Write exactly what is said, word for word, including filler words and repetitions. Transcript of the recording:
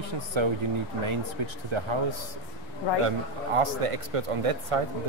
So you need main switch to the house. Right. Um, ask the experts on that side.